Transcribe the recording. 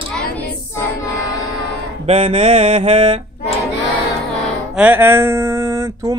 أم السماء بناها. بناها. أأنتم.